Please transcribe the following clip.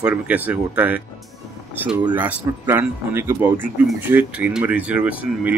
में कैसे होता है। So last minute plan होने के बावजूद भी मुझे ट्रेन में रिजर्वेशन मिल।